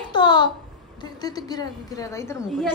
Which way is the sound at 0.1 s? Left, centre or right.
Centre.